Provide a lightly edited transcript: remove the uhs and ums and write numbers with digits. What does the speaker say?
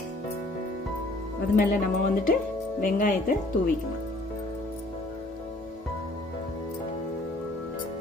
அது மேலே நம்ம வந்துட்டு வெங்காயத்தை தூவிக்கலாம்.